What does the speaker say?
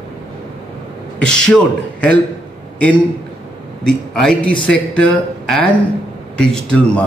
Assured help in the IT sector and digital marketing.